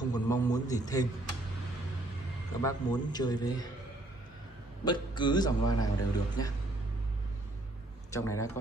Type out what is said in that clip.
Không còn mong muốn gì thêm. Các bác muốn chơi với bất cứ dòng loa nào đều được nhé. Trong này đã có.